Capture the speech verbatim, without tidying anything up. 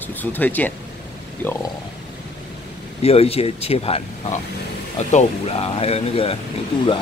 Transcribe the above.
主厨推荐有，也有一些切盘啊，啊豆腐啦，还有那个牛肚啦。